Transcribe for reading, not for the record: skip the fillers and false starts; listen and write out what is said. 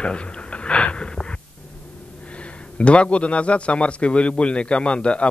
Casa. 2 года назад самарская волейбольная команда.